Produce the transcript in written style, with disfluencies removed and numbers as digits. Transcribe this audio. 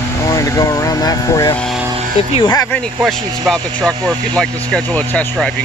I wanted to go around that for you. If you have any questions about the truck or if you'd like to schedule a test drive, you